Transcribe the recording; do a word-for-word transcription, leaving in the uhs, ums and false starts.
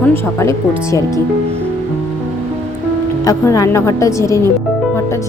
সকালে করছি আর কি। এখন রান্নাঘরটা ঝেড়ে নিব। ঘরটা।